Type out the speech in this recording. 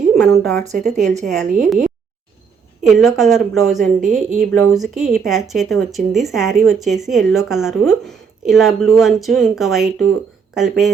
మనం డాట్స్ అయితే తేల్చేయాలి. Yellow colour blouse అండి. ఈ బ్లౌజ్కి ఈ ప్యాచ్ అయితే వచ్చింది. శారీ వచ్చేసి ఎల్లో కలరు, ఇలా బ్లూ అంచు ఇంకా వైటు కలిపే.